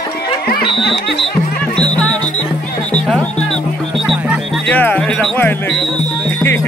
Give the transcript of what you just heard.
Yeah, ida kwa ile.